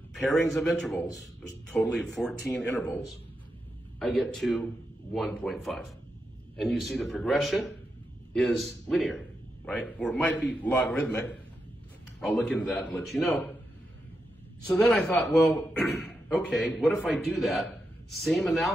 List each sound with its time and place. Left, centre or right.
0.2 s a man's voice: centre
4.0 s a man's voice: centre
14.7 s a man's voice: centre